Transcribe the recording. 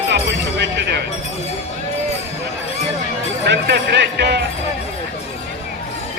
आपण शुभेच्छा द्याव्या. संत श्रेष्ठ.